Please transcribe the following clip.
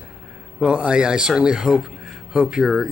Well, I certainly hope your